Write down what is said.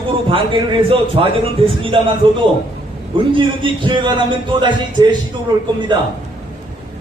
반대를 해서 좌절은 됐습니다만서도 언제든지 기회가 나면 또다시 재시도를 할 겁니다.